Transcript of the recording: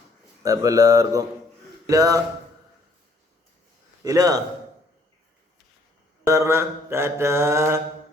അപ്പം എല്ലാവർക്കും ഇല്ല ഇല്ല പറഞ്ഞ ടാറ്റാ.